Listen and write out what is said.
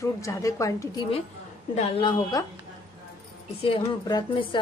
Fruit ज़्यादा quantity में डालना होगा। इसे हम व्रत में।